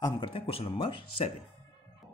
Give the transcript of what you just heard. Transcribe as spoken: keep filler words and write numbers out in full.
अब हम करते हैं question number seven.